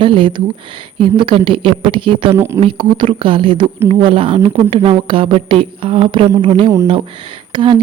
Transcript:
లేదు. ఎందుకంటే ఎప్పటికీ తను మీ కూతురు కాలేదు. నువ్వు అలా అనుకుంటున్నావు కాబట్టి ఆ భ్రమలోనే ఉన్నావు. కానీ.